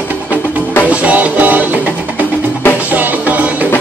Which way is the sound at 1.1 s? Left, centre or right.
Right.